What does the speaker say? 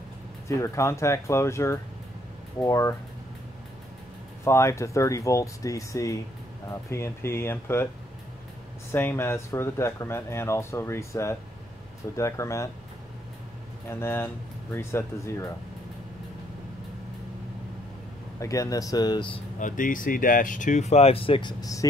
It's either contact closure or 5 to 30 volts DC PNP input. Same as for the decrement and also reset. So decrement and then reset to 0. Again, this is a DC-256C.